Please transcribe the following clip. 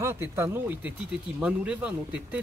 Te tano i te tīteti manureva nō te tere.